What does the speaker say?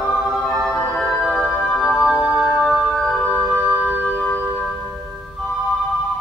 (no speech)